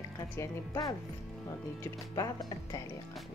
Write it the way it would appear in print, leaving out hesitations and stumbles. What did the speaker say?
يعني بعض، راني جبت بعض التعليقات.